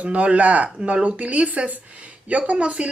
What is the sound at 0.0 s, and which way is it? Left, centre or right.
Speech, right.